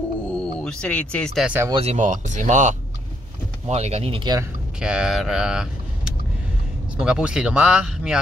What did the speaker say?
Sredi ceste se vozimo, zima, malega ni nikjer, ker smo ga pustili doma, Mija.